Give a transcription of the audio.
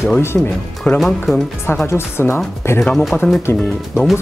의심해요. 그만큼 사과 주스나 베르가못 같은 느낌이 너무